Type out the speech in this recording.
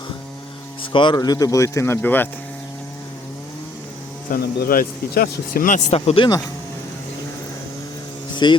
Скоро люди будуть йти на бювет. Це наближається такий час, що 17 година. Всі.